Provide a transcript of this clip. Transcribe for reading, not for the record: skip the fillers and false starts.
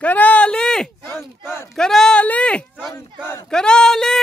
Kareli Kareli Kareli.